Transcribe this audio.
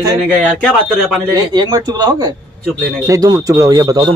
लेने गए यार, क्या बात कर रहे हो? पानी लेने। एक मिनट चुप रहोगे? चुप लेने गए। नहीं तुम चुप रहो, ये बताओ तुम।